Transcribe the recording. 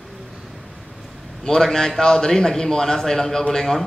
Murag naay tao diri naghimo ana sa ilang kaugalingon.